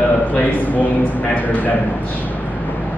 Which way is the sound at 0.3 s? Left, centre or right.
Left.